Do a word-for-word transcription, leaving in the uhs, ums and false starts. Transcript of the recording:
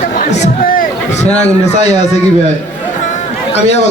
সেনা গুনে চাই আছে কি ভাই, আমি আবার।